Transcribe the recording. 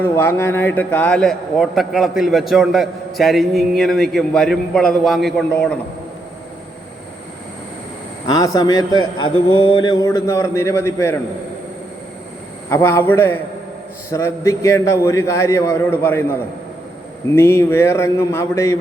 വാങ്ങാനായിട്ട് കാല് ഓട്ടക്കളത്തിൽ വെച്ചോണ്ട് ചരിഞ്ഞിങ്ങനെ നിൽക്കും. വരുമ്പോൾ അത് വാങ്ങിക്കൊണ്ട് ഓടണം. ആ സമയത്ത് അതുപോലെ ഓടുന്നവർ നിരവധി പേരുണ്ട്. അപ്പോൾ അവിടെ ശ്രദ്ധിക്കേണ്ട ഒരു കാര്യം അവരോട് പറയുന്നത്, നീ വേറെങ്ങും അവിടെ.